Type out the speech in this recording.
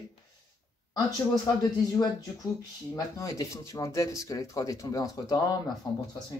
Un TurboStrap de 18 watts du coup qui maintenant est définitivement dead parce que l'électrode est tombée entre temps, mais enfin bon, de toute façon.